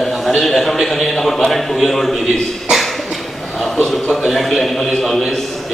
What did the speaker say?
Managing diaphragmatic hernia in about 1 and 2 year old babies. Of course, look for congenital anomalies always.